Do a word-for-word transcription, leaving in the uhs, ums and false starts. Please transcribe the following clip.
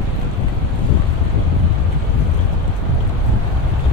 (no speech)